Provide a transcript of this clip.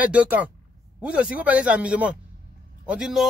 Deux camps. Vous aussi, vous parlez d'amusement. On dit non.